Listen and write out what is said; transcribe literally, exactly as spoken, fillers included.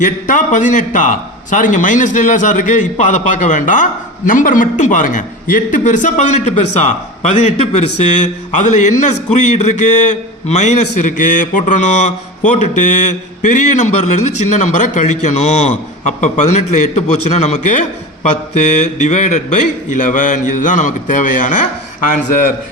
எட்டா பதினெட்டா? சார், இங்கே மைனஸ்ல இல்லை சார் இருக்கு. இப்போ அதை பார்க்க வேண்டாம், நம்பர் மட்டும் பாருங்க. எட்டு பெருசா பதினெட்டு பெருசா? பதினெட்டு பெருசு. அதில் என்ன குறியீடு இருக்கு? மைனஸ் இருக்கு. போட்டுறணும். போட்டுட்டு பெரிய நம்பர்ல இருந்து சின்ன நம்பரை கழிக்கணும். அப்போ பதினெட்டில் எட்டு போச்சுன்னா நமக்கு பத்து, divided by eleven. இதுதான் நமக்கு தேவையான ஆன்சர்.